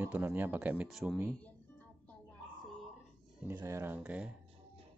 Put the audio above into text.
Tunernya pakai Mitsumi. Ini saya rangkai.